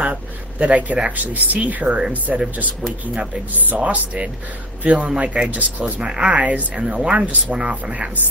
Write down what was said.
That I could actually see her instead of just waking up exhausted, feeling like I just closed my eyes and the alarm just went off and I hadn't